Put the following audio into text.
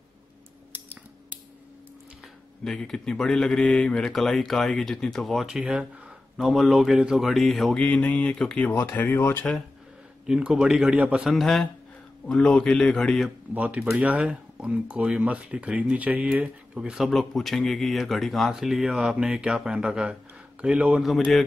देखिए कितनी बड़ी लग रही है, मेरे कलाई की जितनी तो वॉच ही है। नॉर्मल लोगों के लिए तो घड़ी होगी ही नहीं है, क्योंकि ये बहुत हैवी वॉच है। जिनको बड़ी घड़ियाँ पसंद हैं उन लोगों के लिए घड़ी बहुत ही बढ़िया है, उनको ये मस्टली ख़रीदनी चाहिए, क्योंकि सब लोग पूछेंगे कि यह घड़ी कहाँ से ली है और आपने ये क्या पहन रखा है। कई लोगों ने तो मुझे।